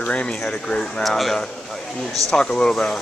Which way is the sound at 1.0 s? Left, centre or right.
Centre.